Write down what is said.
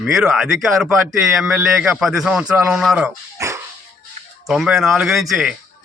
మీరు అధికార పార్టీ ఎమ్మెల్యేగా 10 సంవత్సరాలు ఉన్నారు, 94 నుంచి.